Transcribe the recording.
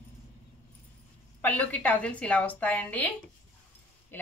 పళ్ళుకి టాజిల్స్ ఇలా వస్తాయండి.